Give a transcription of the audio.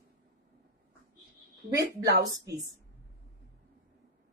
With blouse piece.